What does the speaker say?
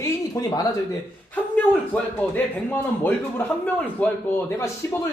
개인이 돈이 많아져야 돼. 한 명을 구할 거, 내 100만 원 월급으로 한 명을 구할 거, 내가 10억을.